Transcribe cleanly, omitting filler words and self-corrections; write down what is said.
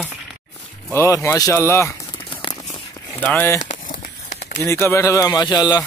और माशाअल्लाह दाने ये निका बैठा हुआ माशाअल्लाह।